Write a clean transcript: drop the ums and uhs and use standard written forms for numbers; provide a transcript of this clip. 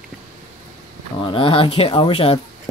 Come on, I can't. I wish I had.